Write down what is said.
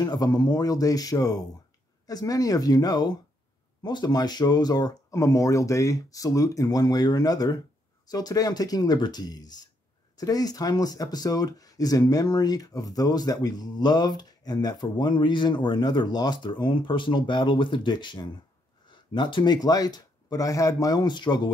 Of a Memorial Day show. As many of you know, most of my shows are a Memorial Day salute in one way or another, so today I'm taking liberties. Today's timeless episode is in memory of those that we loved and that for one reason or another lost their own personal battle with addiction. Not to make light, but I had my own struggle.